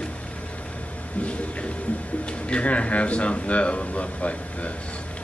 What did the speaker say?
You're going to have something that would look like this.